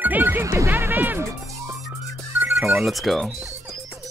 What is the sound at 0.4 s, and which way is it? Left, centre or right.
Music, right.